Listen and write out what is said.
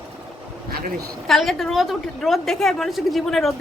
আরো বেশি। কালকে তো রোদ দেখে মনে হচ্ছে কি জীবনে রোদ।